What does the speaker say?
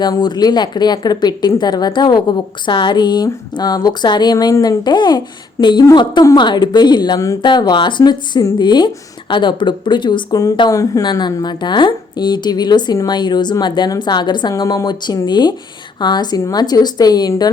ఉర్లీలు ఎక్కడ పెట్టిన తర్వాత ఒకసారి ఏమైందంటే నెయ్యి మొత్తం మాడిపోయి ఇల్లంతా వాసన వచ్చింది. అది అప్పుడప్పుడు చూసుకుంటూ ఉంటున్నాను అనమాట. ఈ టీవీలో సినిమా ఈరోజు మధ్యాహ్నం సాగర సంగమం వచ్చింది. ఆ సినిమా చూస్తే ఏంటో.